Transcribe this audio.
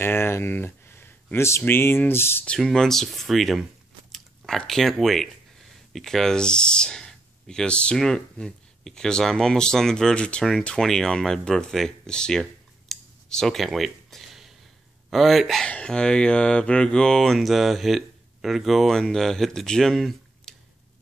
And this means 2 months of freedom. I can't wait because I'm almost on the verge of turning 20 on my birthday this year. So can't wait. All right, I better go and hit the gym.